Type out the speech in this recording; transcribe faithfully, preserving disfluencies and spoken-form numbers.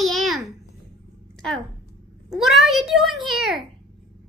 Am. Oh. What are you doing here?